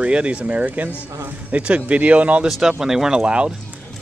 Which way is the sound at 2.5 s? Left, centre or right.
Centre.